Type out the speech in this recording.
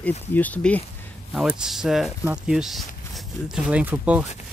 It used to be. Now it's not used to playing football.